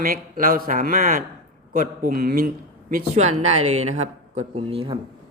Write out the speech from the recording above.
Max เราสามารถกดปุ่ม Mission ได้เลยนะครับ กดปุ่มนี้ครับ